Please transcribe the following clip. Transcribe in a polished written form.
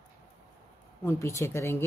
ऊन पीछे करेंगे।